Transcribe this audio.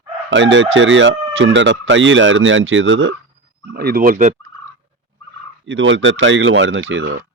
അതിന്റെ ചെറിയ ചുണ്ടട തൈയിലായിരുന്നു ഞാൻ ചെയ്തത്. ഇതുപോലത്തെ തൈകളുമായിരുന്നു ചെയ്തത്.